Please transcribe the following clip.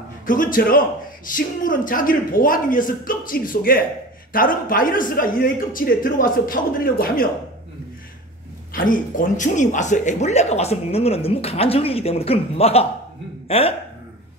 그것처럼 식물은 자기를 보호하기 위해서 껍질 속에 다른 바이러스가 이 껍질에 들어와서 파고들려고 하면, 아니 곤충이 와서 애벌레가 와서 먹는 거는 너무 강한 적이기 때문에 그걸 못 막아. 에?